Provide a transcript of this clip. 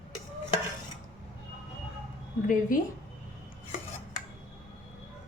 Gravy.